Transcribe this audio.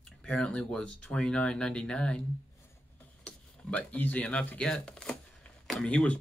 Apparently was $29.99, but easy enough to get. I mean, he was